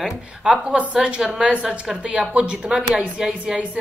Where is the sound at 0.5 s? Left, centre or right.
Right.